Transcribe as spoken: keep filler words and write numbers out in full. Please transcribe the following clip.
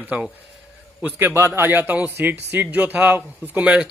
हूँ। उसके बाद आ जाता हूँ सीट। सीट जो था उसको मैं।